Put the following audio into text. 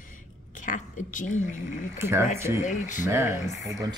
Kath G. Congratulations. Man, whole bunch.